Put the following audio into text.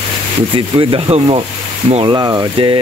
Kuv txiv pw tau maum lawm ces.